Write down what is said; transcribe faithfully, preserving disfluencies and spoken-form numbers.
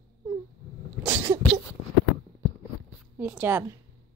Nice job.